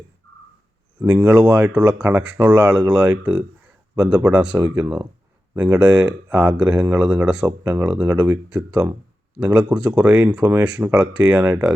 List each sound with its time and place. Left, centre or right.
1.0 s speech: centre
1.7 s speech: centre
2.9 s speech: centre
3.9 s speech: centre
11.3 s speech: centre